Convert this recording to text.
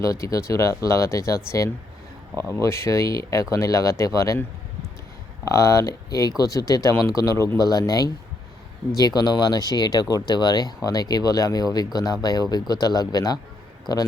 লতি কচু লাগাতে চাচ্ছেন, অবশ্যই এখনই লাগাতে পারেন। আর এই কচুতে তেমন কোনো রোগবালা নেই, যে কোনো মানুষই এটা করতে পারে। অনেকেই বলে আমি অভিজ্ঞ না, ভাই অভিজ্ঞতা লাগবে না, কারণ।